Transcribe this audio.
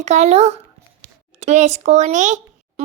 వేసుకొని.